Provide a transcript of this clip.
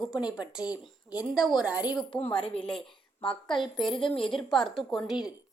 வகுப்பினை பற்றி எந்த ஒரு அறிவிப்பும் வரவில்லை. மக்கள் பெரிதும் எதிர்பார்த்து.